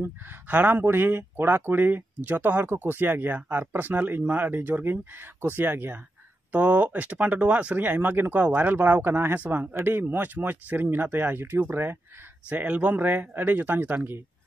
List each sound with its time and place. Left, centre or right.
0.0 s speech: right
12.4 s speech: right